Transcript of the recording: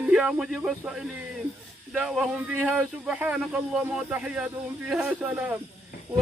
Ya mujibas sa'ilin. Da'wahum fiha subhanakallahumma wa tahiyyatuhum fiha salam.